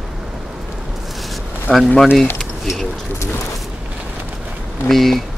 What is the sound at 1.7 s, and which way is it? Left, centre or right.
Speech, centre.